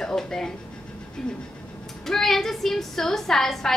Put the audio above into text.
Open. Miranda seemed so satisfied.